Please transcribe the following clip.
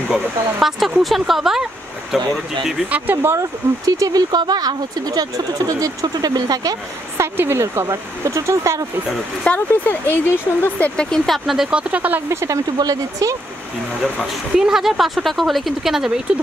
পাঁচটা cushion cover, একটা বড় টি টেবিল, একটা বড় টি টেবিল কভার, আর হচ্ছে দুটো ছোট ছোট যে ছোট টেবিল থাকে সাইড টেবিলের কভার। তো টোটাল 13 পিস। 13 পিসের এই যে সুন্দর সেটটা কিন্তু আপনাদের কত টাকা লাগবে সেটা আমি একটু বলে দিচ্ছি। 3500। 3500 টাকা হলে কিন্তু কেনা যাবে। একটু।